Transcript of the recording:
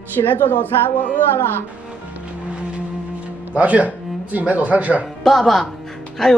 起来做早餐，我饿了。拿去，自己买早餐吃。爸爸，还有。